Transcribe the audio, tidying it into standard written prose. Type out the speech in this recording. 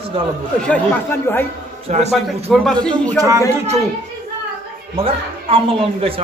غلبہٕ۔ أسۍ ٲسۍ مثلاً یِہوٚے ژےٚ آسی وُچھمُت تہٕ وُچھان تہِ چھُو، مگر عملن گژھِ۔